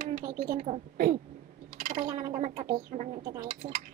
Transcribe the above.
Mga kaibigan ko, okay lang naman daw magkape habang nagda-diet. So,